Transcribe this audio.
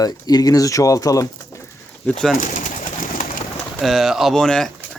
İlginizi çoğaltalım. Lütfen abone.